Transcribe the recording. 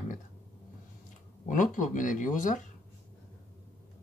ونطلب من ال user.